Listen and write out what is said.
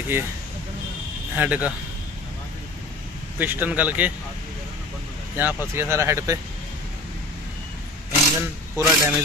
देखिए हेड का पिस्टन गल के यहाँ फंस गया सारा हेड पे, इंजन पूरा डैमेज।